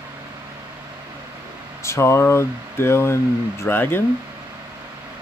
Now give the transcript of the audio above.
Chardalyn Dragon?